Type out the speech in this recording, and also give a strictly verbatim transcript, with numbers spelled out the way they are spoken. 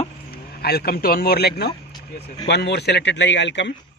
I'll come to one more leg now. Yes, sir. One more selected leg I'll come.